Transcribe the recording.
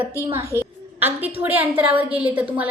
अप्रतिम आहे. अगदी थोडे अंतरावर गेले तर तुम्हाला.